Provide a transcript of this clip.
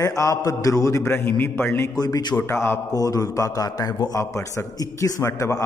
आप दरूद इब्राहिमी पढ़ लें, कोई भी छोटा आपको दरूद पाक आता है वो आप पढ़ सकते। 21 मरतबा।